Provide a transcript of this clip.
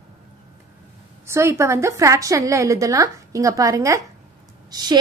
So இப்போ வந்து ஃப்ராக்ஷன்ல எழுதலாம். இங்க பாருங்க.